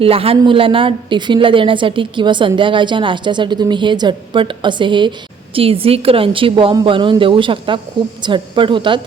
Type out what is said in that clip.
लहान मुलांना टिफिनला देण्यासाठी किंवा संध्याकाळच्या नाश्त्यासाठी तुम्ही हे झटपट असे हे चीझी क्रंची बॉम्ब बनवून देऊ शकता. खूप झटपट होतात.